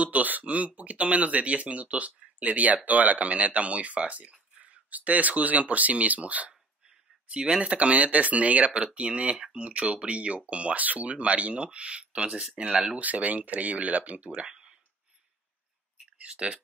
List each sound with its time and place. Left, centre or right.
0.0 s speech: right
7.2 s speech: right
7.6 s speech: right
11.1 s speech: right
13.0 s speech: right
14.5 s a sound: centre
16.2 s speech: right